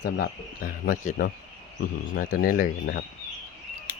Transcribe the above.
สำหรับมาเขตเนาะ มาตัวนี้เลยนะครับ